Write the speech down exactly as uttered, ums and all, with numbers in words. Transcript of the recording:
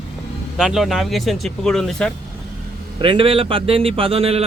దాంట్లో navigation chip కూడా ఉంది సార్. రెండు వేల పద్దెనిమిది పదో నెలల.